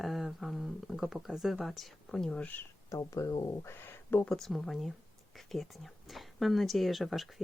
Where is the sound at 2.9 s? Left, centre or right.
Left.